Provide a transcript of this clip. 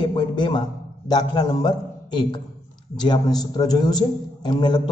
2.2માં દાખલા નંબર 1, જે આપણે સૂત્ર જોયું છે એમને લગતો.